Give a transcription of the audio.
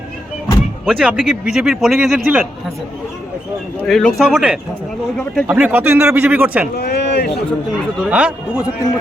বলছি, আপনি কি বিজেপির পোলিং এজেন্ট ছিলেন? হ্যাঁ স্যার। এই লোকসভা ভোটে আপনি কতদিন ধরে বিজেপি করছেন? হ্যাঁ। 2 বছর 3।